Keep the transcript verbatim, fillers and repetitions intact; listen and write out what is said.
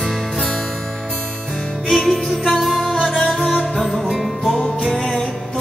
いつかあなたのポケット。